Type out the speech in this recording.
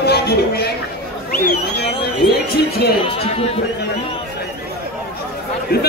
Uyai tinzwe tikurukure nemi.